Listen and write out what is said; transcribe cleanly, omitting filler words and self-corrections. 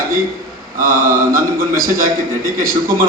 ನಾನು ನಿಮ್ಗೊಂದು ಮೆಸೇಜ್ ಹಾಕಿದ್ದೆ, ಡಿ.ಕೆ. ಶಿವಕುಮಾರ್.